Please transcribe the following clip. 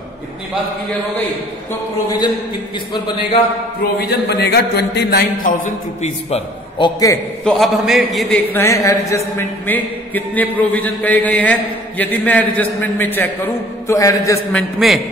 इतनी बात क्लियर हो गई। तो प्रोविजन किस पर बनेगा? प्रोविजन बनेगा 29,000 रुपीज पर। ओके, तो अब हमें ये देखना है एडजस्टमेंट में कितने प्रोविजन कहे गए हैं। यदि मैं एडजस्टमेंट में चेक करूं तो एडजस्टमेंट में